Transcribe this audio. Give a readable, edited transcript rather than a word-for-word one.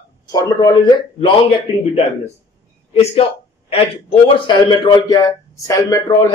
Formoterol is a long acting beta agonist. इसका as over सैल्मेट्रॉल क्या है? सैल्मेट्रॉल।